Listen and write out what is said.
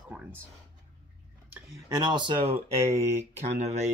Coins. And also a kind of a